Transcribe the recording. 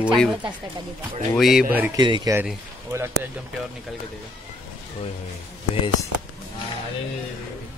वही चांगलंच असतं कधी पण. वही भर के लेके आ रही. वो लगता है एकदम प्योर निकल के देगा. होय, भैंस. हाँ, अरे.